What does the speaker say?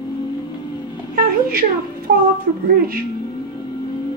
Yeah, he should fall off the bridge.